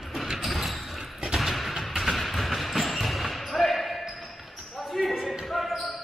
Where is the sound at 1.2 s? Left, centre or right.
Centre.